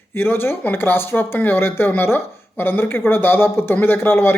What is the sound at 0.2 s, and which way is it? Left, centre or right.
Speech, left.